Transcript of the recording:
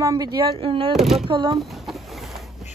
Hemen bir diğer ürünlere de bakalım.